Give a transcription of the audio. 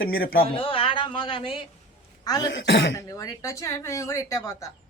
మీరే ప్రాబ్లం. వాళ్ళు ఆడ మగని ఆలోచించుకోకండి. వాడు ఇట్టు వచ్చిన నేను కూడా ఇట్టే పోతా.